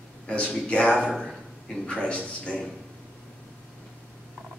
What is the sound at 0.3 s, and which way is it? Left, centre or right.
Speech, left.